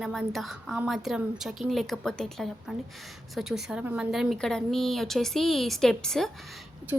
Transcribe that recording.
మనమంతా ఆ మాత్రం చెకింగ్ లేకపోతే ఎట్లా చెప్పండి. సో చూసారా, మేమందరం ఇక్కడ అన్నీ వచ్చేసి స్టెప్స్.